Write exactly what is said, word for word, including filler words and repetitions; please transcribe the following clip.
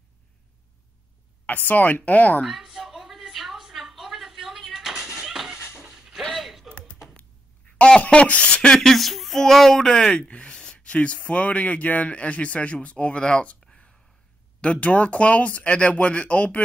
I saw an arm. I'm so over this house and I'm over the filming and everything. Hey! Oh, she's floating! She's floating again, and she said she was over the house. The door closed, and then when it opened,